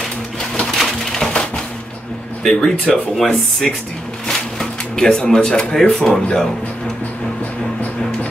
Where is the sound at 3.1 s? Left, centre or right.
Centre.